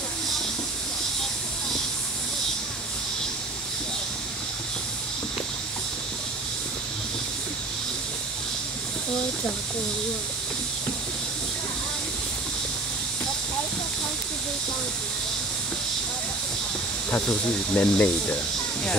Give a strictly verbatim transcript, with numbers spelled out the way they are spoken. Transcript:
我走过路。他说是 man made 的。